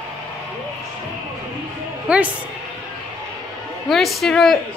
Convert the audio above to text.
Where's